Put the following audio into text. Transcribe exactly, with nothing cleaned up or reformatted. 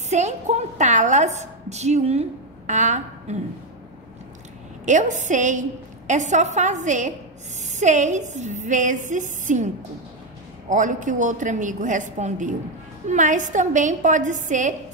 Sem contá-las de um a um. Eu sei, é só fazer seis vezes cinco. Olha o que o outro amigo respondeu. Mas também pode ser